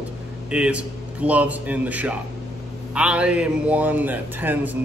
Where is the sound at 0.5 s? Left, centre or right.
Centre.